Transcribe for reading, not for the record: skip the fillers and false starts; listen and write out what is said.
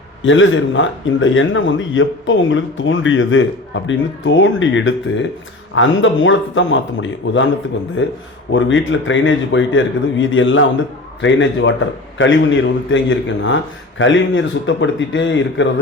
என்ன செய்யணும்னா, இந்த எண்ணம் வந்து எப்போ உங்களுக்கு தோன்றியது அப்படின்னு தோண்டி எடுத்து அந்த மூலத்தை தான் மாற்ற முடியும். உதாரணத்துக்கு வந்து ஒரு வீட்டில் ட்ரைனேஜ் போயிட்டே இருக்குது, வீதியெல்லாம் வந்து ட்ரைனேஜ் வாட்டர் கழிவு நீர் வந்து தேங்கி இருக்குன்னா, கழிவு நீர் சுத்தப்படுத்திட்டே இருக்கிறது.